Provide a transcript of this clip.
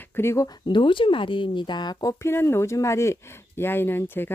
그리고 노즈마리입니다. 꽃피는 노즈마리, 이 아이는 제가